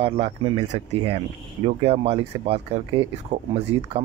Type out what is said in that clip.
लाख में मिल सकती है, जो कि आप मालिक से बात करके इसको मज़ीद कम।